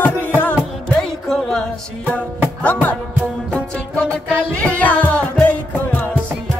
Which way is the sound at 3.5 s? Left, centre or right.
Centre.